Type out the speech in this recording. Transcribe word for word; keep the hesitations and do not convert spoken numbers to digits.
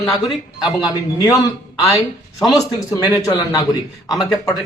নাগরিক এবং আমি নিয়ম, আইন সমস্ত কিছু মেনে চলার নাগরিক। আমাকে।